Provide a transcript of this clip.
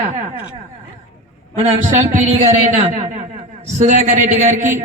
మన additional PD గారైన సుధాకర్ రెడ్డి గారికి.